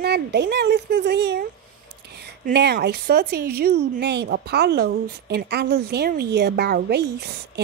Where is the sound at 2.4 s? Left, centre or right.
Right.